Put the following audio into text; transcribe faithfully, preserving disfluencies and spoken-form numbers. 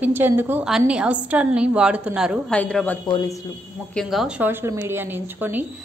మెప్పించేందుకు అన్ని అస్త్రాల్ని వాడుతున్నారు హైదరాబాద్ పోలీసులు. ముఖ్యంగా సోషల్ మీడియాని ఎంచుకొని.